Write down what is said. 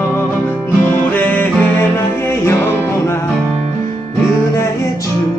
노래해 나의 영혼아 은혜의 주.